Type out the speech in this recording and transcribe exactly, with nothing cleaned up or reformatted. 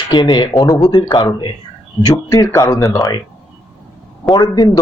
কেনে অনুভূতির কারণে, যুক্তির কারণে নয়। পরের দিন।